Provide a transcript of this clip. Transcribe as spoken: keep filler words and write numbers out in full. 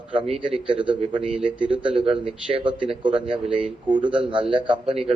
ക്രമീകരിക്കരുത്. വിപണിയിലെ തിരുത്തലുകൾ നിക്ഷേപത്തിന് കുറഞ്ഞ വിലയിൽ കൂടുതൽ നല്ല കമ്പനികൾ.